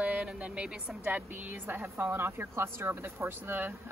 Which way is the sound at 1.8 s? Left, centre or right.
Right.